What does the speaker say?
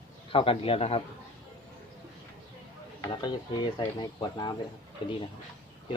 เข้ากันดีแล้วนะครับ แล้วก็จะเทใส่ในขวดน้ำเลยครับตัวนี้นะครับที่